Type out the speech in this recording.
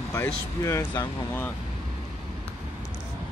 Beispiel, sagen wir mal.